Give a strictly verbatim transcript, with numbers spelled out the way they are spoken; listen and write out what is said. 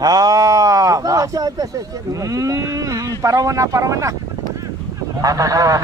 हाँ। ᱦᱚᱪᱚᱭ ᱯᱮ ᱥᱮ ᱪᱮᱫ ᱦᱚᱸ ᱵᱟᱭ ᱪᱤᱠᱟᱹᱜᱼᱟ᱾ ᱯᱟᱨᱚᱢᱮᱱᱟ ᱯᱟᱨᱚᱢᱮᱱᱟ।